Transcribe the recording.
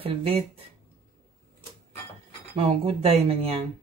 في البيت موجود دايما يعني.